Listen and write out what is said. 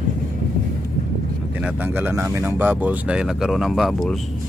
Tinatanggalan namin ng bubbles dahil nagkaroon ng bubbles.